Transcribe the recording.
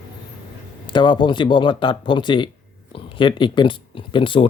แต่ว่าผมสิบ่มาตัด ผมสิเฮ็ดอีกเป็นสูตร